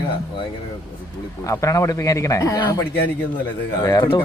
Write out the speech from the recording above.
ഭയങ്കര സ്കൂളിൽ പോയി. അപ്പനാണ് പഠിപ്പിക്കാനിരിക്കണേ. ഞാൻ പഠിക്കാനിരിക്കുന്നല്ല, ഇത്. വേർത്ത്.